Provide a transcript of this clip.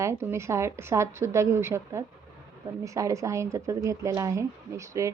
आहे. तुम्ही 7.5सुद्धा घेऊ शकतात, पण मी 6.5 इंचाचाच घेतलेला आहे. मी स्ट्रेट.